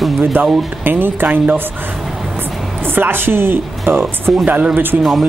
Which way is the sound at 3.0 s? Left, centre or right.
Right.